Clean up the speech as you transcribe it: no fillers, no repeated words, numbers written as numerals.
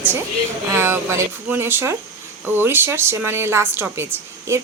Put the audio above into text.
মানে ভুবনেশ্বর উড়িষ্যার মানে লাস্ট স্টপেজ। এর।